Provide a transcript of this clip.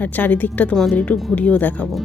আর চারিদিকটা তোমাদের একটু ঘুরিয়েও দেখাবো।